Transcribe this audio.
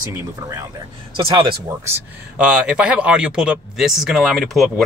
See me moving around there. So that's how this works. If I have audio pulled up, this is going to allow me to pull up.